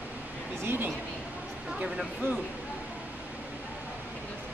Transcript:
He's eating. They're giving him food.